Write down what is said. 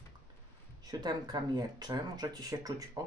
Siódemka mieczy. Możecie się czuć.